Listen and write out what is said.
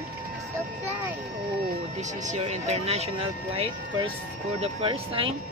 So fly. Oh, this is your international flight for the first time.